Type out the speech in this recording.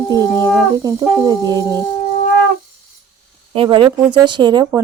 দিয়ে নিই, এভাবে কিন্তু পুজো দিয়ে নিই। এবারে পূজা সেরে।